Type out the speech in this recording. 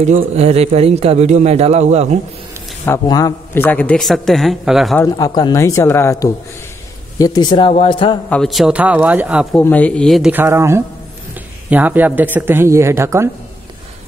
Video repairing का video मैं डाला हुआ हूँ, आप वहाँ पे जाके देख सकते हैं अगर हॉर्न आपका नहीं चल रहा है तो। ये तीसरा आवाज़ था। अब चौथा आवाज़ आपको मैं ये दिखा रहा हूँ। यहाँ पे आप देख सकते हैं ये है ढक्कन।